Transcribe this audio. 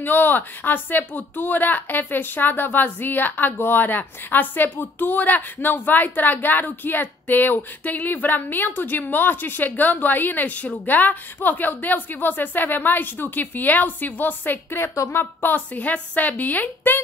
A sepultura é fechada, vazia agora. A sepultura não vai tragar o que é teu. Tem livramento de morte chegando aí neste lugar, porque o Deus que você serve é mais do que fiel. Se você crê, toma posse, recebe, entende?